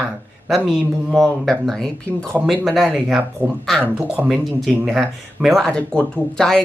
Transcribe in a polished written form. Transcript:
าง และมีมุมมองแบบไหนพิมพ์คอมเมนต์มาได้เลยครับ ผมอ่านทุกคอมเมนต์จริงๆนะฮะแม้ว่าอาจจะกดถูกใจ